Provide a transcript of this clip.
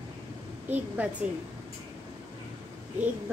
एक बचे। एक।